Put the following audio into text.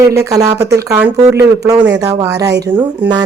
കലാപത്തിൽ കാൺപൂരിലെ വിപ്ലവ നേതാവ് ആരായിരുന്നു?